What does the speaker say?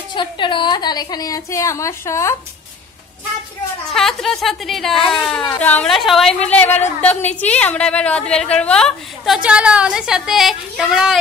ছোট্ট রথ, আর এখানে আছে আমার সব ছাত্র ছাত্রীরা। তো আমরা সবাই মিলে এবার উদ্যোগ নিচ্ছি, আমরা এবার রথ বের করব। তো চলো আমাদের সাথে তোমরা।